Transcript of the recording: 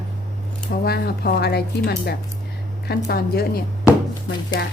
เพราะว่าพออะไรที่มันแบบ ขั้นตอนเยอะเนี่ย มันจะ